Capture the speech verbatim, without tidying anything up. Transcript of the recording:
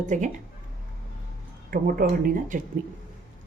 ಜೊತೆಗೆ ಟೊಮೊಟೊ ಹಣ್ಣಿನ ಚಟ್ನಿ.